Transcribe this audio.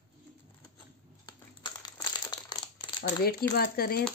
और वेट की बात करें।